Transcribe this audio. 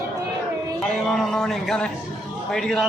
ఆలయంలోనే ఉన్నామండి, ఇంకానే బయటికి రా.